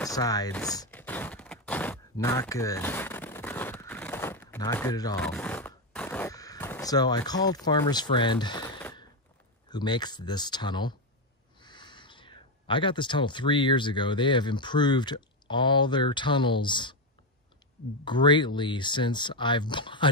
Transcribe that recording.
Sides. Not good. Not good at all. So I called Farmer's Friend, who makes this tunnel. I got this tunnel 3 years ago. They have improved all their tunnels greatly since I've bought.